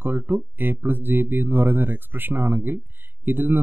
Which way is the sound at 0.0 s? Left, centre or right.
Right.